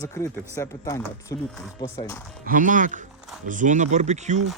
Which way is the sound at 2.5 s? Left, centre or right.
Right.